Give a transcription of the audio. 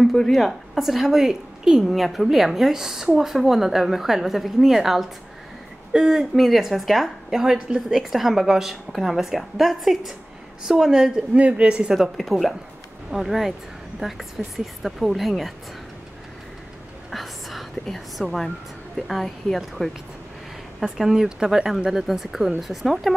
Börja. Alltså det här var ju inga problem. Jag är så förvånad över mig själv att jag fick ner allt i min resväska. Jag har ett litet extra handbagage och en handväska. That's it! Så nöjd. Nu blir det sista dopp i poolen. Alright, dags för sista poolhänget. Alltså, det är så varmt. Det är helt sjukt. Jag ska njuta varenda liten sekund för snart är man